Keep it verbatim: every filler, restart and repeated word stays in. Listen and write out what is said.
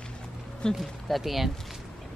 Is that the end?